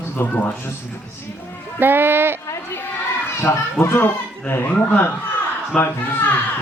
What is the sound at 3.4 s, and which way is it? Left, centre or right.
A child's voice, left.